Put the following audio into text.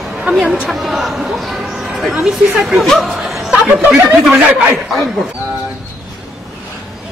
আমি ছাদ থেকে লাফ দিব, আমি সুইসাইড করব, তারপর।